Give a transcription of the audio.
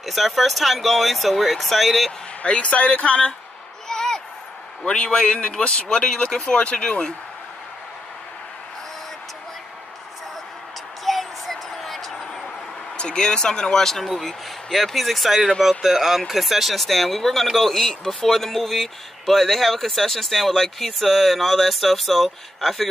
It's our first time going, so we're excited. Are you excited, Connor? Yes. What are you waiting? What are you looking forward to doing? To getting something and watching the movie. To getting something to watch the movie. Yeah, he's excited about the concession stand. We were going to go eat before the movie, but they have a concession stand with like pizza and all that stuff, so I figured